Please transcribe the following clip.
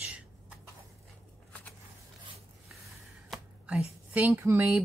I think